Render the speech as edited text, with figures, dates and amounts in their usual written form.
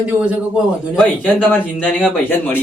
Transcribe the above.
દેવો છે કે કોઈ વાંધો નહીં. પૈસા તમારે ચિંતા નહીં, પૈસા જ મળી.